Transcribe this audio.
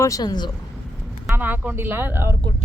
Lotions ನಾನು ಹಾಕೊಂಡಿಲ್ಲ, ಅವ್ರು ಕೊಟ್ಟು.